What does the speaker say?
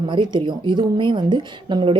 மாதிரி தெரியும். இதுவுமே வந்து நம்மளுடைய.